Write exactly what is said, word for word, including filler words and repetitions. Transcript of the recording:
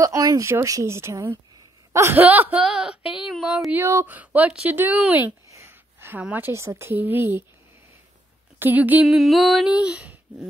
What Orange Yoshi's doing? Hey Mario, what you doing? How much is the T V? Can you give me money?